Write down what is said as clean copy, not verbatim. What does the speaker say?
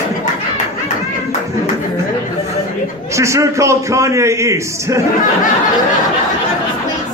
She should have called Kanye East.